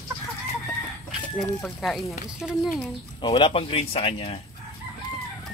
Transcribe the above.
Yan yung pagkain niya. Gusto rin niya yan. Oh, wala pang green sa kanya.